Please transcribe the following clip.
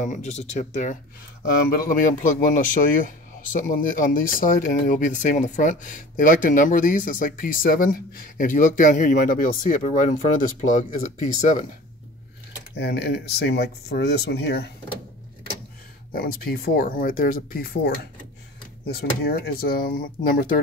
Just a tip there. But let me unplug one. I'll show you something on this side, and it'll be the same on the front. They like to number these. It's like P7. And if you look down here, you might not be able to see it, but right in front of this plug is at P7. And same like for this one here. That one's P4. Right there's a P4. This one here is number 30.